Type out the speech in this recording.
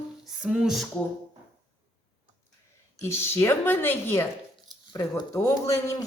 Смужку. І ще в мене є приготовлені.